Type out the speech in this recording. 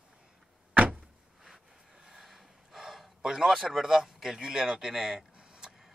Pues no va a ser verdad que el Giulia no tiene.